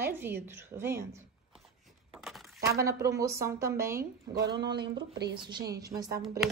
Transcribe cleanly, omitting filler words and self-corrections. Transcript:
É vidro, tá vendo? Tava na promoção também, agora eu não lembro o preço, gente, mas tava um preço.